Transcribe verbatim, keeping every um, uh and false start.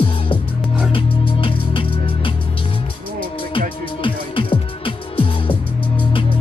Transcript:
Nu, cred că ai tu aici.